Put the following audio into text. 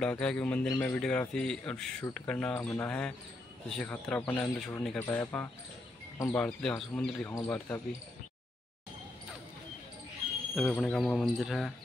है कि मंदिर में वीडियोग्राफी और शूट करना मना है, तो इसी खातर अपन अंदर शूट नहीं कर पाया। अपन हम बाहर दिखा मंदिर दिखाऊंगा बाहर से अभी। तभी अपने गाँव का मंदिर है।